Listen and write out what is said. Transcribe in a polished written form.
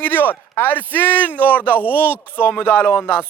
Gidiyor. Ersin orada, Hulk son müdahale ondan.